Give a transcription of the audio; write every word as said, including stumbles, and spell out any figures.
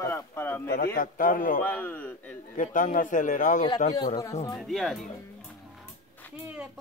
Para, para medir para captarlo, cómo va el, el, qué tan acelerado está el corazón. De diario. Sí.